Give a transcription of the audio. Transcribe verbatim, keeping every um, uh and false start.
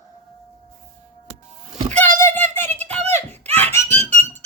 Kanun defteri kitabı. Kanun.